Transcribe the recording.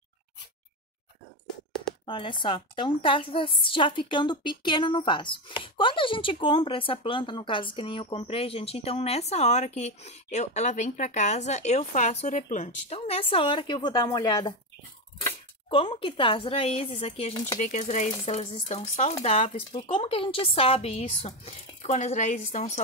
Olha só, então tá já ficando pequeno no vaso. Quando a gente compra essa planta, no caso que nem eu comprei, gente, então nessa hora que ela vem pra casa, eu faço o replante. Então nessa hora que eu vou dar uma olhada como que tá as raízes aqui, a gente vê que as raízes elas estão saudáveis. Por como que a gente sabe isso? Quando as raízes estão saudáveis?